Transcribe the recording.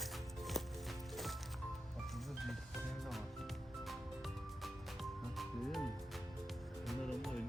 Bak burada değişikler de var. Bak, görüyor musun? Bunlar ama.